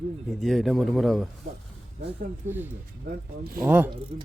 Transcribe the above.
Hediye ile mırmır avı. Ben sana söyleyeyim mi? Ben Aha.